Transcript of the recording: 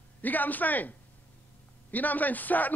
You get what I'm saying? You know what I'm saying? Certain